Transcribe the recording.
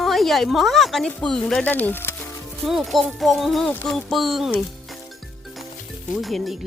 ใหญ่มาก อันนี้ปึงเลยนะนี่ หูกงปงหูกึงปึงนี่ หูเห็นอีก